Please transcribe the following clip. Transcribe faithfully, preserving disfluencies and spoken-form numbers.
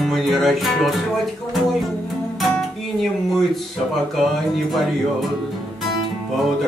Не расчесывать хвою и не мыться, пока не польет. По утрам.